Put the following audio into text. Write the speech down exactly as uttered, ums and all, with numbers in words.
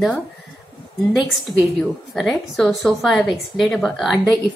The next video, right? So, so far I have explained about under.